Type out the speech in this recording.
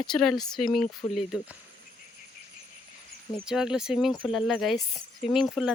Natural swimming pool ಇದು. ನಿಜವಾಗ್ಲೂ swimming pool ಅಲ್ಲ guys, swimming pool.